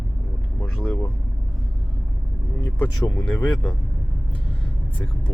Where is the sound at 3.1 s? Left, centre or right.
Centre.